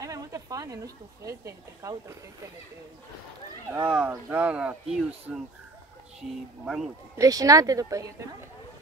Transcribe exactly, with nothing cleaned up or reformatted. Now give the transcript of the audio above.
Ai mai multe fane, nu știu, fete, te caută fetele, te... Da, da, natiu sunt și mai multe. Leșinate după ei. Prietenă?